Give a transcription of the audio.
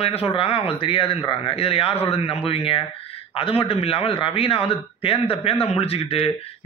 என்ன சொல்கிறாங்க, அவங்களுக்கு தெரியாதுன்றாங்க. இதில் யார் சொல்கிறது நம்புவீங்க? அது மட்டும் இல்லாமல் ரவீனா வந்து பேந்த பேந்த முழிச்சுக்கிட்டு.